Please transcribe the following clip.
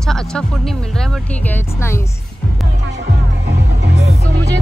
अच्छा फूड नहीं मिल रहा है, बट ठीक है, it's nice. तो मुझे।